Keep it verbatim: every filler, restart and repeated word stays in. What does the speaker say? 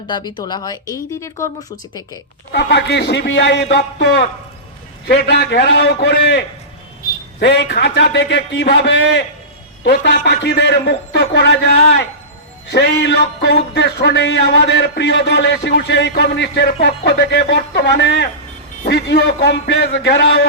দাবি তোলা হয় এই দিনের কর্মসূচি থেকে। পাখি সিবিআই দপ্তর সেটা ঘেরাও করে সেই খাঁচা থেকে কিভাবে তোতা পাখিদের মুক্ত করা যায়, সেই লক্ষ্য উদ্দেশ্য নেই আমাদের প্রিয় দল এসইউসিআই কমিউনিস্টের পক্ষ থেকে বর্তমানে সিজিও কমপ্লেক্স ঘেরাও।